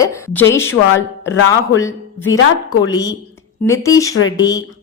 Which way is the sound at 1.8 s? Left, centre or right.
Centre.